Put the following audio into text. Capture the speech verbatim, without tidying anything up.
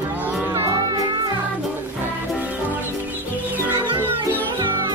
Old MacDonald had a farm. E I E I O.